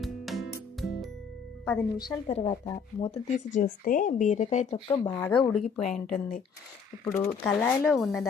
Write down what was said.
10 నిమిషాల తర్వాత మూత తీసి చూస్తే బీరకాయ తొక్క బాగా ఉడికిపోయి ఉంటుంది. ఇప్పుడు కళాయిలో ఉన్న